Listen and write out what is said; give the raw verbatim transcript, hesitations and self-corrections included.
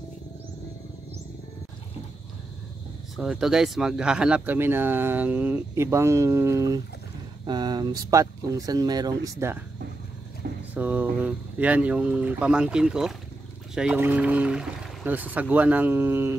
So ito guys, maghahanap kami ng ibang um, spot kung saan mayroong isda. So yan yung pamangkin ko. Siya yung nagsasagwa ng.